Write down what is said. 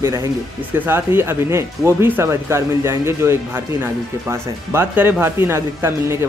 में रहेंगे। इसके साथ ही अब इन्हें वो भी सब अधिकार मिल जाएंगे जो एक भारतीय नागरिक के पास है। बात करें भारतीय नागरिकता मिलने के